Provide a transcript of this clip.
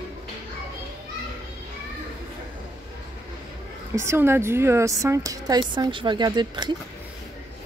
Ici, on a du 5, taille 5, je vais regarder le prix.